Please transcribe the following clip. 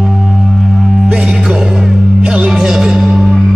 Mexico, hell in heaven.